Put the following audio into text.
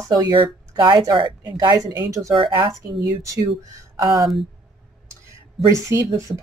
Also, your guides and angels are asking you to receive the support.